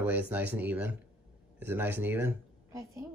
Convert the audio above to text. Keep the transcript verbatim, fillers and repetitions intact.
Way it's nice and even. Is it nice and even? I think.